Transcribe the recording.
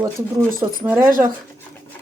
В других соцмережах.